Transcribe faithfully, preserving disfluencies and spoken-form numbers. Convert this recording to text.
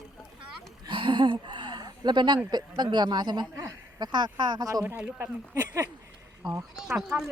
แล้วไปนั่งไปนั่งเรือมาใช่ไหมแล้วค่าค่าค่าชม ถ่ายรูปแป๊บนึง อ๋อ ค่ะค่าเรือ